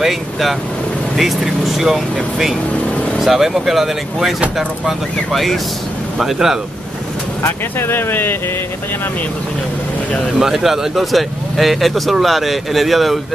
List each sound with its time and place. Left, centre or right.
0.0 s speech: centre
5.3 s speech: centre
6.3 s speech: centre
7.4 s speech: left
10.4 s speech: centre